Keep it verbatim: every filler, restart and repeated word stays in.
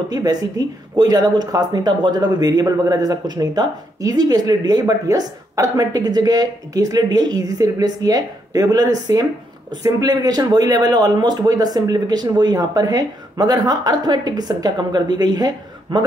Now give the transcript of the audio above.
होती है वैसी थी, कोई ज्यादा कुछ खास नहीं था, बहुत ज्यादा कोई वेरिएबल वगैरह जैसा कुछ नहीं था। Easy caselet D I, but yes arithmetic की जगह caselet D I easy से रिप्लेस किया है। Tabular is same, simplification वही लेवल है, ऑलमोस्ट वही दस सिंप्लीफिकेशन वही यहां पर है, मगर हाँ अर्थमेटिक की संख्या कम कर दी गई है। मगर।